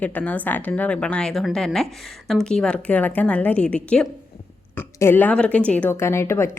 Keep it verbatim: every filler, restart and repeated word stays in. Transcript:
കിട്ടുന്നത് സാറ്റിന്റെ റിബൺ ആയതുകൊണ്ട് തന്നെ നമുക്ക് ഈ വർക്കുകളൊക്കെ നല്ല രീതിക്ക് എല്ലാവർക്കും ചെയ്തു നോക്കാനായിട്ട് പറ്റും.